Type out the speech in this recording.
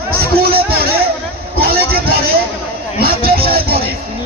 স্কুলে পড়ে, কলেজে পড়ে, মাদ্রাসায় পড়ে।